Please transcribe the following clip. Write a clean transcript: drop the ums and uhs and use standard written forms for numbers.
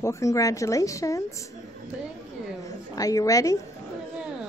Well, congratulations. Thank you. Are you ready? Yeah.